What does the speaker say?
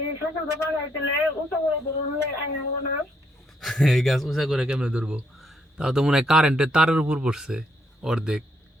এই গাছ উঁচা করে কেমনে ধরবো? তাও তো মনে হয় কারেন্টের তারের উপর পড়ছে অর্ধেক।